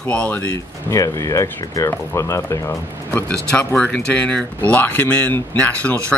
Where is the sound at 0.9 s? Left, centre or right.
Left.